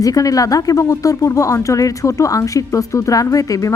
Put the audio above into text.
যেখানে লাদাখ এবং উত্তর পূর্ব অঞ্চলের ছোট আংশিক প্রস্তুত রানওয়েতে বিমান।